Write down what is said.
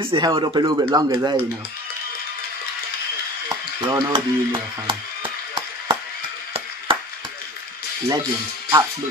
This is held up a little bit longer there, you know. Ronaldinho, fam. Legend. Absolute.